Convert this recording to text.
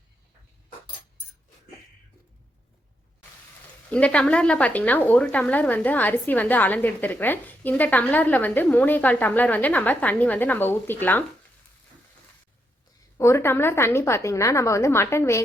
இந்த டம்ளரில் பார்த்தீங்கன்னா ஒரு டம்ளர் வந்து அரிசி வந்து அளந்து எடுத்துருக்கிறேன். இந்த டம்ளரில் வந்து 3.25 டம்ளர் வந்து நம்ம தண்ணி வந்து நம்ம ஊற்றிக்கலாம். ஒரு டம்ளர் தண்ணி பார்த்தீங்கன்னா நம்ம வந்து மட்டன் வேக